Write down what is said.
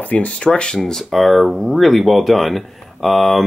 The instructions are really well done.